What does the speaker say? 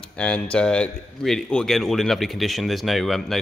And really, again, all in lovely condition. There's no